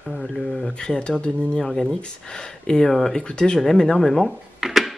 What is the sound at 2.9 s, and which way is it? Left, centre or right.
Mantra, centre.